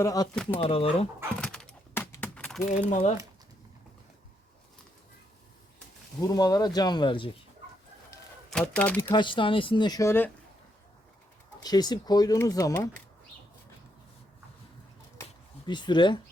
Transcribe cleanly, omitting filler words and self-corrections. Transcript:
Attık mı aralara? Bu elmalar hurmalara can verecek. Hatta birkaç tanesini de şöyle kesip koyduğunuz zaman bir süre.